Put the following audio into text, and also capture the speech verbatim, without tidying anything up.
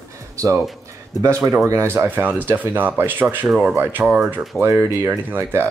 So the best way to organize it, I found, is definitely not by structure or by charge or polarity or anything like that.